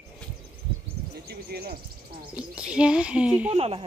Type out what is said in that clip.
क्या है?